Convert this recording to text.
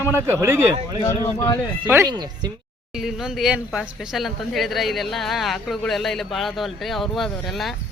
ಹೊಳಿಗೆ. ಇಲ್ಲಿ ಇನ್ನೊಂದು ಏನಪ್ಪ ಸ್ಪೆಷಲ್ ಅಂತಂದು ಹೇಳಿದ್ರೆ, ಇಲ್ಲೆಲ್ಲ ಆಕಳುಗಳೆಲ್ಲ ಇಲ್ಲಿ ಭಾಳ ಅದಾವಲ್ರಿ, ಅವ್ರು ಅದವ್ರೆಲ್ಲ.